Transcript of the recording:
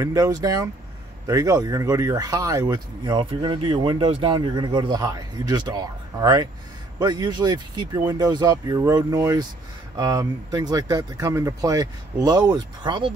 Windows down, there you go. You're going to go to your high with, you know, if you're going to do your windows down, you're going to go to the high. You just are, all right? But usually if you keep your windows up, your road noise, things like that that come into play, low is probably